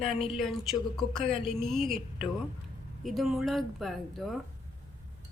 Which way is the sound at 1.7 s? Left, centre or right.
Centre.